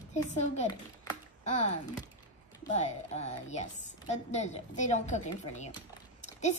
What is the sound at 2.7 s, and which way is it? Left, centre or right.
A child's voice, centre.